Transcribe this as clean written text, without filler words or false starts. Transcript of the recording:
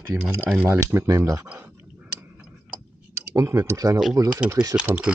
Die man einmalig mitnehmen darf. Und mit einem kleinen Obolus entrichtet von